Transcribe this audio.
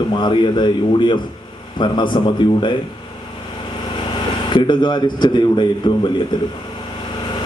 മാറിയത് UDF ഭരണസമിതിയുടെ കെടുകാര്യസ്ഥതയുടെ ഏറ്റവും വലിയ തെളിവാണ്.